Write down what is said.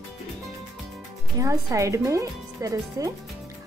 यहाँ साइड में इस तरह से।